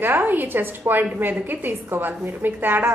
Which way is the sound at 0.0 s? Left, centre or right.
Right.